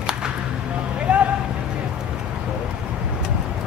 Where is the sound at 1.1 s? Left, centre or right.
Centre.